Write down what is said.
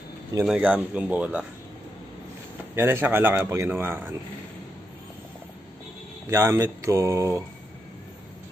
Yan ang gamit kong bola. Yan na siya kalaki pag ginawakan. Gamit ko.